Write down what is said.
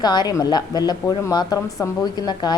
കാര്യമല്ല, വല്ലപ്പോഴും മാത്രം സംഭവിക്കുന്ന.